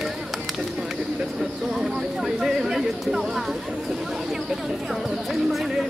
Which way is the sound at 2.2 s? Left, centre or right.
Centre.